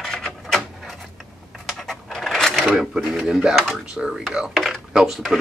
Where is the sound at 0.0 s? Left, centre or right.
Centre.